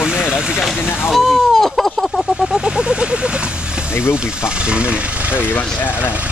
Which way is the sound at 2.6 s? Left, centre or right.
Right.